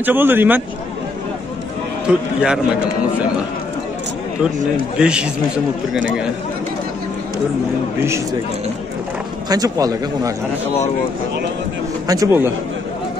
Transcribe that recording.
Qancha bo'ldi deyman? 4,5 ekan bunisi ham. 4 500 000 so'm bo'lib turgan ekan. 4 500 000 ekan. Qancha qoldi aka qo'noq? Qancha bo'ldi?